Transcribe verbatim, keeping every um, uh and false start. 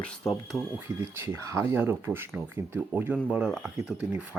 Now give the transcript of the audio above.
স্তব্ধ, উঁকি দিচ্ছে হাজারো প্রশ্ন। কিন্তু ওজন বাড়ার আগে তো তিনি।